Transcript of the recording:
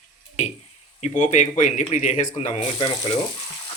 ఈ పోపు వేగిపోయింది. ఇప్పుడు ఇది వేసేసుకుందాము ఉల్లిపాయ ముక్కలు.